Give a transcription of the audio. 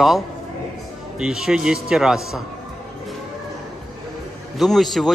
Зал. И еще есть терраса. Думаю, сегодня.